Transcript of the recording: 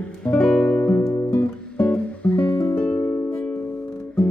(no speech)